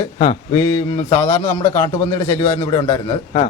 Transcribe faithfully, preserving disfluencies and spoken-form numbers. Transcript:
ആ. ഈ സാധാരണ നമ്മുടെ കാട്ടുപന്നിയുടെ ശല്യമായിരുന്നു ഇവിടെ ഉണ്ടായിരുന്നത്. ആ.